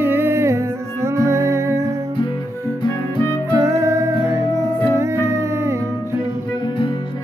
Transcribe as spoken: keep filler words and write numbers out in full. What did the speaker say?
Is the Lamb. Cry the angels.